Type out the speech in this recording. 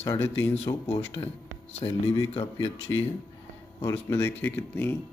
350 post है। Salary भी काफ़ी अच्छी है। और उसमें देखिए कितनी।